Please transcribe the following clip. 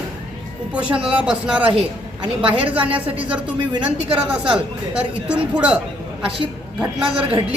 उपोषणाला बसणार आहे आणि बाहेर जाण्यासाठी जर तुम्ही विनंती करत असाल तर इथून पुढं अशी घटना जर घडली.